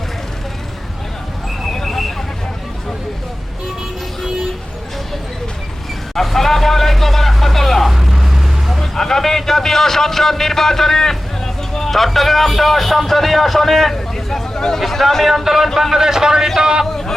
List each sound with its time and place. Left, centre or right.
1.6 s vehicle: centre
6.1 s vehicle: centre
7.9 s vehicle: centre
8.8 s a sound: centre
14.8 s a man's voice: centre
16.8 s a sound: centre